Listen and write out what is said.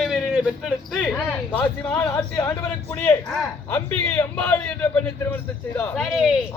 வீரனை பெற்றெடுத்து காசிமான் ஆட்சி ஆண்டு வரக்கூடிய அம்பிகை அம்பாள் என்ற பெண்ணை திருமணத்தை செய்தார். சரி.